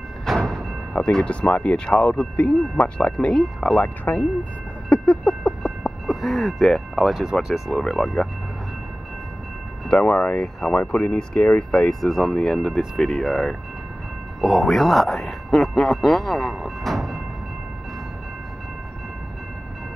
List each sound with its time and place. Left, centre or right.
0.2 s music: centre
1.1 s speech: centre
3.8 s speech: left
4.8 s a sound: centre
6.0 s speech: centre
9.8 s speech: centre